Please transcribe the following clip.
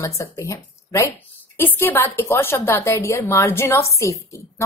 सकते हैं, राइट। इसके बाद एक और शब्द आता है dear, margin of safety.